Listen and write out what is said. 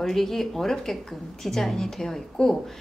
열리기 어렵게끔 디자인이 되어 있고.